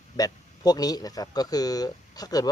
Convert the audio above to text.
แบตพวกนี้นะครับ ก็คือถ้าเกิดว่า